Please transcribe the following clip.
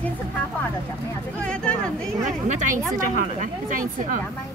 这是他画的小朋友。对啊，他很厉害。我们再粘一次就好了，来，再粘一次啊。